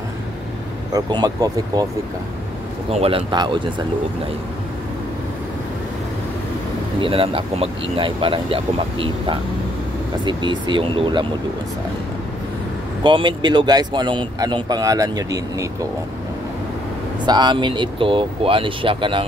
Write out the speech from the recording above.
Or kung mag-coffee-coffee ka. Mukhang walang tao dyan sa loob ngayon. Hindi na lang ako mag-ingay para hindi ako makita. Kasi busy yung lola mo doon sa ano. Comment below guys kung anong pangalan nyo din nito. Sa amin ito, kung ano siya kanang.